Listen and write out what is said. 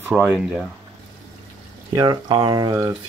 Fry in there. Here are a